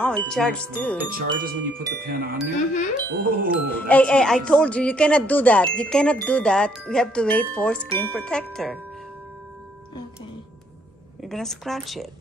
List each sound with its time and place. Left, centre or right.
0.0 s speech: centre
1.0 s speech: right
2.0 s music: right
3.0 s speech: centre
11.2 s speech: centre